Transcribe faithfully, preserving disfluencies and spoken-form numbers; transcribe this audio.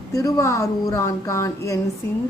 திருவாரூரான்கான் என் சிந்த.